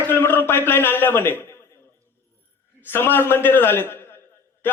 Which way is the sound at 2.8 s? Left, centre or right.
Left.